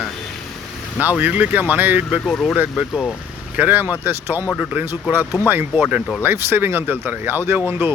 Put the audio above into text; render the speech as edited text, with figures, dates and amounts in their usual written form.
ನಾವು ಇರಲಿಕ್ಕೆ ಮನೆ ಹೇಗೆ ಬೇಕು, ರೋಡ್ ಹೇಗೆ ಬೇಕು, ಕೆರೆ ಮತ್ತು storm water drains ಕೂಡ ತುಂಬ important. Life saving ಅಂತ ಹೇಳ್ತಾರೆ. ಯಾವುದೇ ಒಂದು.